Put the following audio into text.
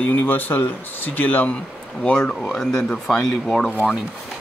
Universal Sigillum word, and then the finally word of warning.